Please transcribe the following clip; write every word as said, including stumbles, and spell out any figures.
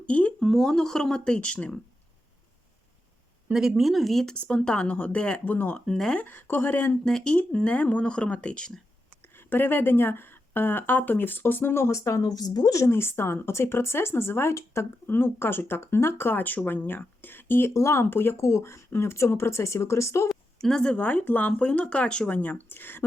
І монохроматичним. На відміну від спонтанного, де воно не когерентне і не монохроматичне. Переведення атомів з основного стану в збуджений стан, оцей процес називають, так, ну, кажуть так, накачування. І лампу, яку в цьому процесі використовують, називають лампою накачування.